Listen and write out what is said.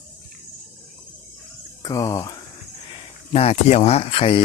ก็ น่าเที่ยวฮะใคร